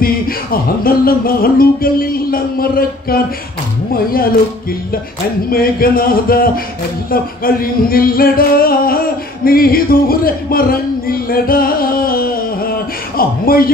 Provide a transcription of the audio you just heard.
ആ നല്ല നാളുകളെല്ലാം മറക്കാൻ അമ്മയാലൊക്കില്ല മേഘനാഥ. എല്ലാം കഴിഞ്ഞില്ലടാ, നീ ദൂരെ മറഞ്ഞില്ലടാ. അമ്മയും.